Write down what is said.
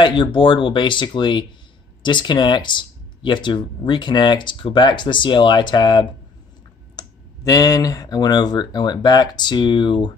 Your board will basically disconnect. You have to reconnect, go back to the CLI tab. Then I went back to